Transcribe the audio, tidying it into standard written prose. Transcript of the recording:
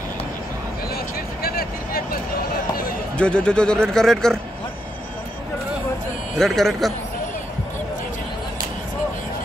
जो जो जो जो जो रेड कर, रेड कर, रेड कर, रेड कर।